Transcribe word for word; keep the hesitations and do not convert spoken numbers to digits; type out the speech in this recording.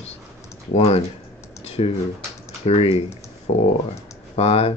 One, two, three, four, five.